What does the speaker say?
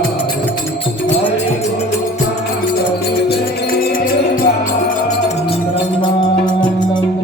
Hari Guru. Brahmanandam.